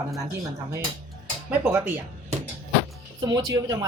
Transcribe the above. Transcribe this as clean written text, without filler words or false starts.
นั้นที่มันทำให้ ไม่ปกติอะ สมมติชีวิตประจำวัน